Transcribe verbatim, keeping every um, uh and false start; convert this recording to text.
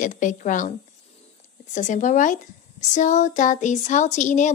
At background. So simple, right? So that is how to enable.